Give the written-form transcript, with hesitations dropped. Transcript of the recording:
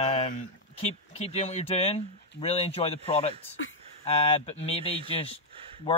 Keep doing what you're doing. Really enjoy the product, but maybe just work.